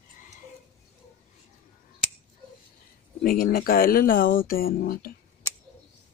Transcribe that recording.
మిగిలిన కాయలు లావు అవుతాయి అన్నమాట.